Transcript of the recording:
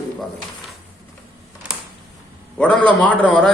பார்க்கலாம். உடம்புல மாற்றம் வர.